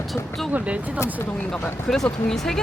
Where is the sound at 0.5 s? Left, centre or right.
Right.